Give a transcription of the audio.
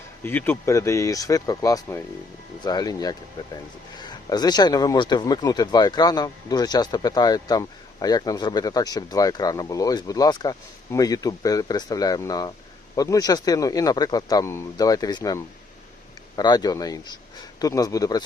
YouTube передає її швидко, класно і взагалі ніяких претензій. Звичайно, ви можете вмикнути два екрани. Дуже часто питають там, а як нам зробити так, щоб два екрани було. Ось, будь ласка, ми YouTube представляємо на одну частину і, наприклад, там давайте візьмемо радіо на іншу. Тут у нас буде працювати.